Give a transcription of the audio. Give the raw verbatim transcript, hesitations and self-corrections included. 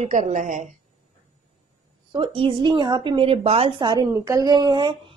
करना है। सो easily यहाँ पे मेरे बाल सारे निकल गए हैं।